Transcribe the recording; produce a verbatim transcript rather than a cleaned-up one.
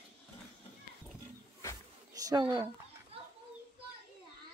Sao ạ?